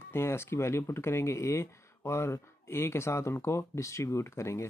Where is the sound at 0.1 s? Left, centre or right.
Left.